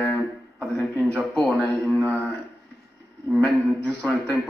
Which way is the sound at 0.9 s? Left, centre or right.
Right.